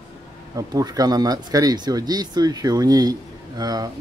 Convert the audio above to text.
Пушка, она, скорее всего, действующая. У ней